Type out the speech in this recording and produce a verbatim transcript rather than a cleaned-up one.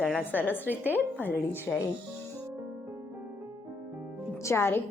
ચણા સરસ રીતે પલળી જાય. ચારેક.